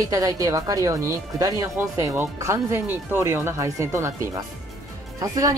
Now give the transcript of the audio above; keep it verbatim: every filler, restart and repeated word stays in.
いただいてわかるように、下りの本線を完全に通るような配線となっています。さすがに。